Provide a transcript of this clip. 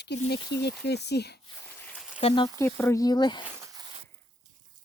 Шкідників, які оці канавки проїли.